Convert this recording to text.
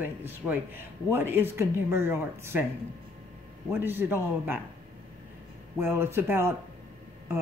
This way, what is contemporary art saying? What is it all about? Well, it's about